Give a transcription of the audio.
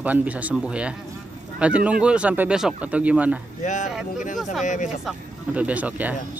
Bisa sembuh ya. Berarti nunggu sampai besok atau gimana? Ya, kemungkinan sampai besok. Sampai besok ya.